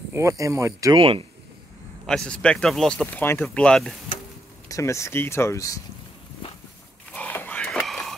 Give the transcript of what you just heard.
What am I doing? I suspect I've lost a pint of blood to mosquitoes. Oh my God.